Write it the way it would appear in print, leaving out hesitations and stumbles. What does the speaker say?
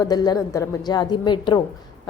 बदलल्यानंतर, म्हणजे आधी मेट्रो.